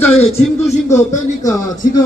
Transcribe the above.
자에 짐 두신 거 빼니까 지금.